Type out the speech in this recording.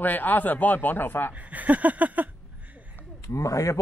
OK，阿 Sir 幫佢綁頭髮。唔係啊。